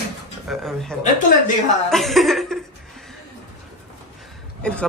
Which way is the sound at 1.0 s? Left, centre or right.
Left.